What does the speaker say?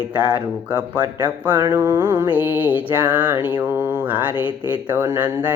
તારું કપટપણું મેં જાણ્યું, હારે તે તો નંદ.